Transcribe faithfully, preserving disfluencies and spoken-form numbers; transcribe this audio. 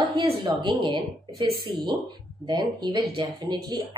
He is logging in, if he is seeing, then he will definitely